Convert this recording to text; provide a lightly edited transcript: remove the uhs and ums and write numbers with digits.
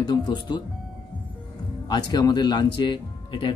একদম প্রস্তুত। আজকে আমাদের লাঞ্চে এটা।